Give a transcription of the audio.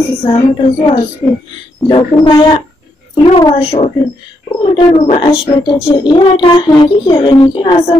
Su samu ta zuwa school da kuma yowa shopping. Ummu ta dubi Ashbat ta ce, "Ɗiyata, ya kike gani, kina son